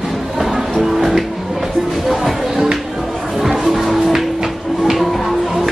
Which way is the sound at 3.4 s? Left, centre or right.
Centre.